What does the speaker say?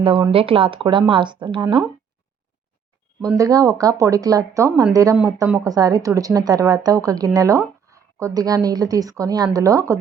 ఉండే క్లాత్ కూడా మారుస్తున్నాను. ముందుగా ఒక పొడి క్లాత్తో మందిరం మొత్తం ఒకసారి తుడిచిన తర్వాత ఒక గిన్నెలో కొద్దిగా నీళ్లు తీసుకొని అందులో.